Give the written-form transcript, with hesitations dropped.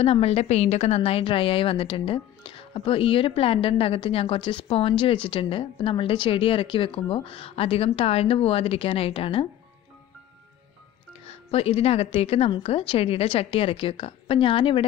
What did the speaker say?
നമ്മളുടെ പെയിൻറ്റൊക്കെ നന്നായി ഡ്രൈ ആയി വന്നിട്ടുണ്ട്. അപ്പോൾ ഈ ഒരു പ്ലാന്ററിന്റെ അകത്ത് ഞാൻ കുറച്ച് സ്പോഞ്ച് വെച്ചിട്ടുണ്ട്. അപ്പോൾ നമ്മളുടെ ചെടി ഇറക്കി വെക്കുമ്പോൾ അധികം താഴ്ന്നു പോവാതിരിക്കാനായിട്ടാണ്. അപ്പോൾ ഇതിനകത്തേക്ക് നമുക്ക് ചെടിയുടെ ചട്ടി ഇറക്കി വെക്കാം. അപ്പോൾ ഞാനിവിടെ